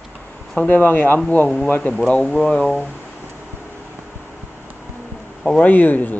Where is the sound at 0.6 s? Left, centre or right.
Left.